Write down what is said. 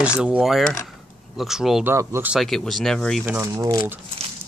Here's the wire. Looks rolled up. Looks like it was never even unrolled.